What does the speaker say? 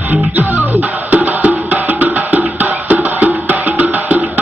Go!